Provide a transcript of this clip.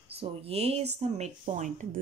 So A is the midpoint.